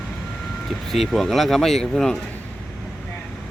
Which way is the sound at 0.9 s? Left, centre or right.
Centre.